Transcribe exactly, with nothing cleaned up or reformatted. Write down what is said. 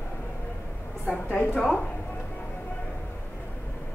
Subtitle.